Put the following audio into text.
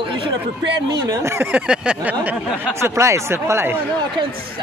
You should have prepared me, man. Surprise, surprise. No, I can't.